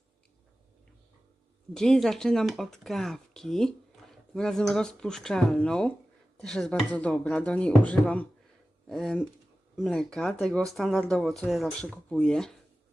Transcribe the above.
Dzień zaczynam od kawki, tym razem rozpuszczalną. Też jest bardzo dobra. Do niej używam mleka, tego standardowo, co ja zawsze kupuję.